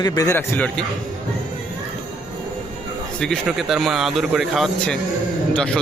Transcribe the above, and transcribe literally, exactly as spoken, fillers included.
বেঁধে রাখছিল আর কি। শ্রীকৃষ্ণকে তার মা আদর করে খাওয়াচ্ছে যশোদা।